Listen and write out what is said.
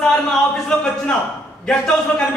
Sir మా ఆఫీస్లోకి వచ్చిన guest house లో.